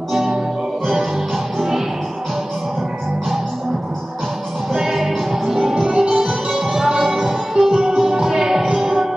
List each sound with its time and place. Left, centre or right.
0.9 s music: centre
4.8 s music: centre